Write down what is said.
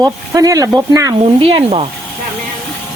เพิ่นเฮ็ดระบบน้ำหมุนเวียนบ่ จ้าแม่น